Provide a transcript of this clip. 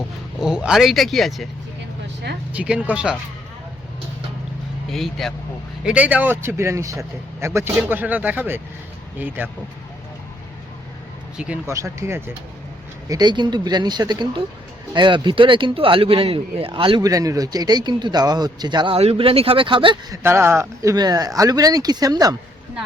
ও, আর এইটা কি আছে? চিকেন কষা। চিকেন কষা। এই দেখো, এটাই দেওয়া হচ্ছে বিরিয়ানির সাথে। একবার চিকেন কষাটা দেখাবে? এই দেখো চিকেন কষা, ঠিক আছে। এটাই কিন্তু বিরিয়ানির সাথে কিন্তু ভিতরে কিন্তু আলু বিরিয়ানি রয়েছে, এটাই কিন্তু দেওয়া হচ্ছে। যারা আলু বিরিয়ানি খাবে খাবে তারা। আলু বিরিয়ানি কি সেম দাম? না।